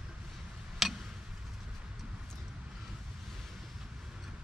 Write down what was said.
(no speech)